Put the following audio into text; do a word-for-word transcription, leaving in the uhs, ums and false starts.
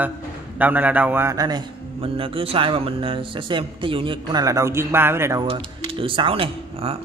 Đầu này là đầu đây này, mình cứ xoay và mình sẽ xem. Thí dụ như con này là đầu dương ba với lại đầu trừ sáu này. Đó.